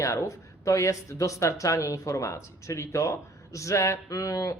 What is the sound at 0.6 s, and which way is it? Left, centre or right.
Speech, left.